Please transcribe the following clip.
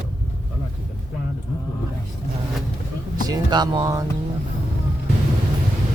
Đó là chỉ cần qua được nút đường Xin cảm ơn.